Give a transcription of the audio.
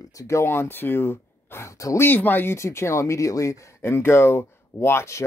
To go on to leave my YouTube channel immediately and go watch.